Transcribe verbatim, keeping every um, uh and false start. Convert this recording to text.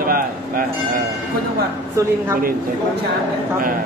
สบายไปอ่า คนจังหวัด สุรินทร์ครับ สุรินทร์ ช้าง ครับ อ่า